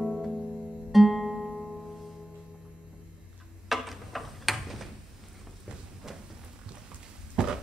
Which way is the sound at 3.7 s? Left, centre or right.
Centre.